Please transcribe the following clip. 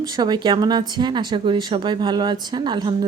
সবাই কেমন আছেন? আশা করি সবাই ভালো আছেন। আলহামদুলিল্লাহ।